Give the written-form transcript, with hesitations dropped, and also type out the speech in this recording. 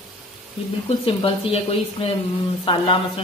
ये बिल्कुल सिंपल सी है, कोई इसमें मसाला।